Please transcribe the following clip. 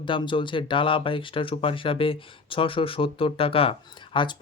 দাম চলছে ডালা বা এক্সট্রা সুপার হিসাবে 670 টাকা। আজ।